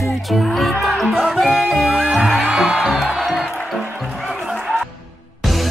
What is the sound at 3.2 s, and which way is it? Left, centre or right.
Music, centre.